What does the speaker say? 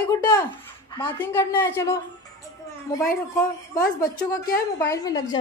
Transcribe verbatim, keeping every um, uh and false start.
गुड्डा बाथिंग करना है, चलो मोबाइल रखो। बस बच्चों का क्या है, मोबाइल में लग जाए।